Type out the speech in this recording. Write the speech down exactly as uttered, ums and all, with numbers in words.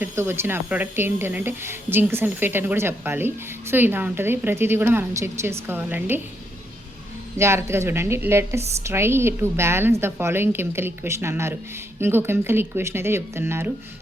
తో వచ్చిన ప్రోడక్ట్ ఏంటి అని అంటే జింక్ సల్ఫేట్ అని కూడా చెప్పాలి. సో ఇలా ఉంటుంది. ప్రతిదీ కూడా మనం చెక్ చేసుకోవాలండి. జాగ్రత్తగా చూడండి. Let us try to balance the following chemical equation అన్నారు. ఇంకో కెమికల్ ఈక్వేషన్ అయితే చెప్తున్నారు.